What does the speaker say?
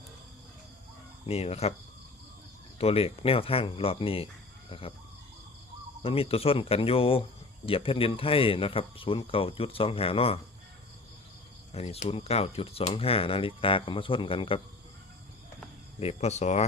นี่นะครับ ตัวเลขแนวทางรอบนี้นะครับ มันมีตัวส้นกันโยเหยียบแผ่นดินไทยนะครับ09.25เนาะ อันนี้ 09.25 นาฬิกาก็มาชนกันกับ เลขพศ.